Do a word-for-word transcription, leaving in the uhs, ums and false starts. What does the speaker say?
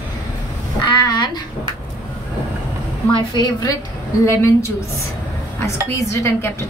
And my favorite lemon juice. I squeezed it and kept it.